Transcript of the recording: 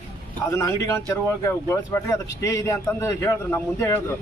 ಅದನ್ನ ಅಂಗಡಿಗಳನ್ನ ತೆರವುಗೊಳಿಸ್ಬೇಡ್ರಿ, ಅದಕ್ಕೆ ಸ್ಟೇ ಇದೆ ಅಂತಂದು ಹೇಳಿದ್ರು, ನಮ್ಮ ಮುಂದೆ ಹೇಳಿದ್ರು.